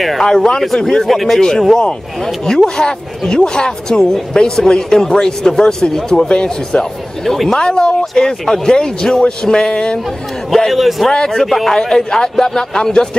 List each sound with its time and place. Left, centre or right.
0.2 s a man's voice: centre
2.4 s a man's voice: centre
6.2 s speech: left
7.2 s a man's voice: centre
7.5 s a man's voice: left
10.5 s a man's voice: centre
11.1 s a man's voice: centre
11.7 s a man's voice: centre